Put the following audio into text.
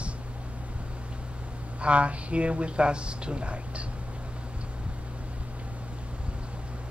Are here with us tonight.